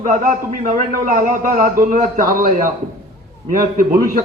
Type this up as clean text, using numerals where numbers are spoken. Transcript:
दादा, तुम्ही 99ला आला होता, आज 2004ला या. मी आज ते बोलू शकतो.